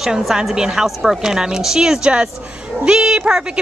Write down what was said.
Shown signs of being housebroken. I mean, she is just the perfect